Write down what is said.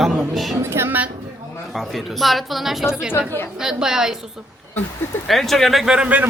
Yanmamış. Mükemmel. Afiyet olsun. Baharat falan her şey çok yerinde. Evet, bayağı iyi sosu. En çok emek veren benim.